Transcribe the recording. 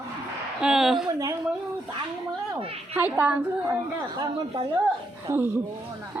เออ มันยังมันตังค์มาแล้ว ให้ตังค์ ตังค์มันไปเยอะ